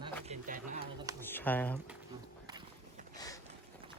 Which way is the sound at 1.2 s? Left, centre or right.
Centre.